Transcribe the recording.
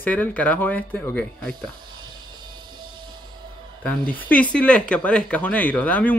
El carajo este. Ok, ahí está. Tan difícil es que aparezca, Joneiro. Dame un